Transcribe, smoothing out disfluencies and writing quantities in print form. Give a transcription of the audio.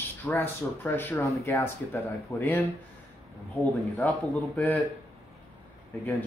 Stress or pressure on the gasket that I put in. I'm holding it up a little bit. Again,